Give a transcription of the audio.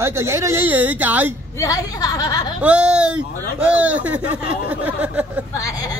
Ê, tờ giấy đó giấy gì vậy trời? Giấy hả? Ê, ê.